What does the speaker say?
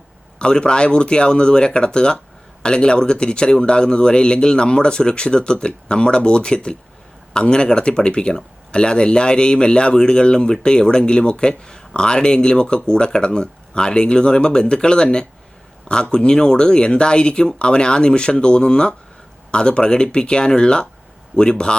അവർ പ്രായപൂർത്തിയാവുന്നത് വരെ കിടത്തുക, അല്ലെങ്കിൽ അവർക്ക് തിരിച്ചറിവുണ്ടാകുന്നത് വരെ, ഇല്ലെങ്കിൽ നമ്മുടെ സുരക്ഷിതത്വത്തിൽ, നമ്മുടെ ബോധ്യത്തിൽ അങ്ങനെ കിടത്തി പഠിപ്പിക്കണം. അല്ലാതെ എല്ലാവരെയും എല്ലാ വീടുകളിലും വിട്ട് എവിടെങ്കിലുമൊക്കെ ആരുടെയെങ്കിലുമൊക്കെ കൂടെ കിടന്ന്, ആരുടെയെങ്കിലും എന്ന് പറയുമ്പോൾ ബന്ധുക്കൾ തന്നെ, ആ കുഞ്ഞിനോട് എന്തായിരിക്കും അവൻ ആ നിമിഷം തോന്നുന്ന അത് പ്രകടിപ്പിക്കാനുള്ള ഒരു.